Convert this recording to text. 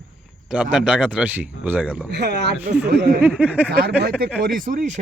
তো আপনার ডাকাত রাশি বোঝা গেল। যার ভয়তে করি চুরি।